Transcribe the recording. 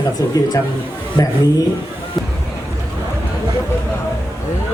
นับสนุนกิจกรรมแบบนี้